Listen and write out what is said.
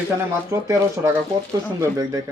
এখানে মাত্র 1300 টাকা। কত সুন্দর ব্যাগ দেখেন।